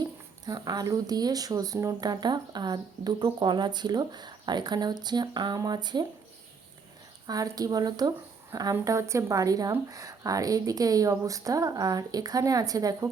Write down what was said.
আলু দিয়ে সজনোর ডাঁটা আর দুটো কলা ছিল, আর এখানে হচ্ছে আম আছে। আর কি বলতো, আমটা হচ্ছে বাড়ির আম। আর এইদিকে এই অবস্থা। আর এখানে আছে দেখো।